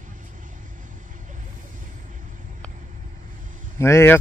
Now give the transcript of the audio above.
Ia.